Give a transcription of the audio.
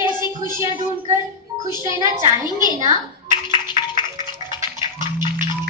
ऐसी खुशियां ढूंढकर खुश रहना चाहेंगे ना?